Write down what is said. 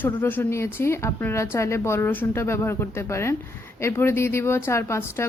ছোট রসুন নিয়েছি, আপনারা চাইলে বড় রসুনটা ব্যবহার করতে পারেন। এরপরে দিয়ে দিব 4-5টা।